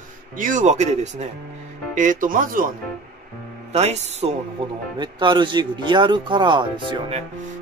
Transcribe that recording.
いうわけでですね、まずはね、ダイソーのこのメタルジグリアルカラーですよね。